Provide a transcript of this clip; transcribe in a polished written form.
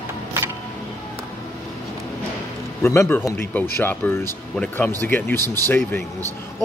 Remember, Home Depot shoppers, when it comes to getting you some savings,